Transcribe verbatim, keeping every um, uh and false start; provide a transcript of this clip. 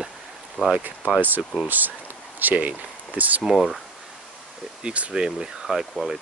like bicycle's chain. This is more extremely high quality.